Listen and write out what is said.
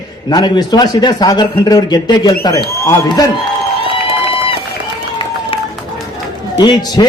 ನನಗೆ ವಿಶ್ವಾಸ ಇದೆ, ಸಾಗರ್ ಖಂಡ್ರೆ ಅವ್ರು ಗೆದ್ದೇ ಗೆಲ್ತಾರೆ. ಆ ವಿಷನ್ ಈ.